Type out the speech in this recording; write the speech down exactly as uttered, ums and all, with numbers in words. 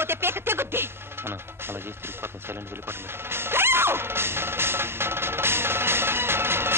పేక తెగుద్ది. అలా చేసి తిరిగిపోతాం, సైలెంట్ వెళ్ళిపోవటం.